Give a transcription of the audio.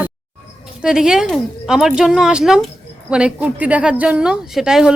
তো এদিকে আমার জন্য আসলাম, মানে কুর্তি দেখার জন্য, সেটাই হলো।